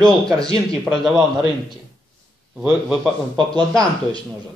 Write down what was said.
Плел корзинки и продавал на рынке. По плодам, то есть, нужно.